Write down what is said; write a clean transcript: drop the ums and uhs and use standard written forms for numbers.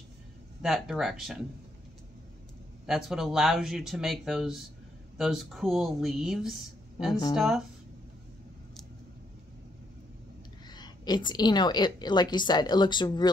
that direction. That's what allows you to make those cool leaves and stuff. It's, you know, it like you said, it looks really